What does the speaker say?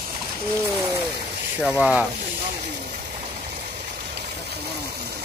সাবাস।